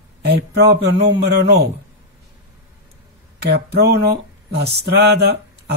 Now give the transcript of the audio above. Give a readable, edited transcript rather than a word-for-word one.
È il proprio numero 9 che aprono la strada a